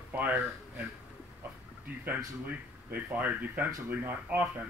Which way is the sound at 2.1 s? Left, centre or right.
Right.